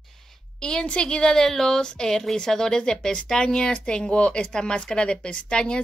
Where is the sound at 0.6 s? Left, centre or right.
Centre.